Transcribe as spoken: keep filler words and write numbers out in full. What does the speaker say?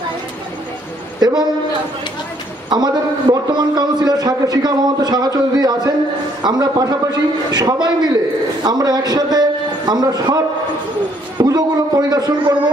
এবং আমাদের বর্তমান কাউন্সিলর শিখা মহন্ত সাহা চৌধুরী আছেন। আমরা পাশাপাশি সবাই মিলে আমরা একসাথে আমরা সব পুজোগুলো পরিদর্শন করব।